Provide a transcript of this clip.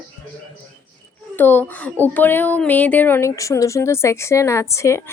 তো উপরেও মেয়েদের অনেক সুন্দর সুন্দর সেকশন আছে।